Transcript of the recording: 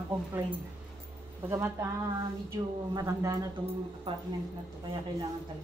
Complain. Bagamat medyo matanda na tong apartment na to, kaya kailangan talaga.